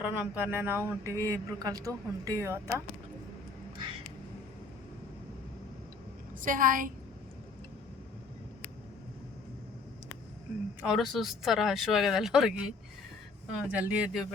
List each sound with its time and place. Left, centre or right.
0.0 s speech: centre
6.4 s a woman's voice: right
10.8 s speech: centre